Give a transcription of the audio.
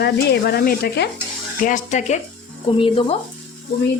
দিয়ে এবার আমি এটাকে গ্যাসটাকে কমিয়ে দেবো। কমিয়ে।